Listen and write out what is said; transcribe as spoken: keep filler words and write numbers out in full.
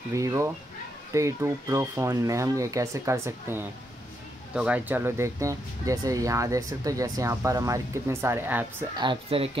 Vivo T two Pro phone में हम ये कैसे कर सकते हैं। तो गाइस चलो देखते हैं। जैसे यहाँ देख सकते हो, जैसे यहाँ पर हमारे कितने सारे ऐप्स ऐप्स रखे।